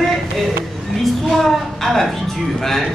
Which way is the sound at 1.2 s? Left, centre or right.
Centre.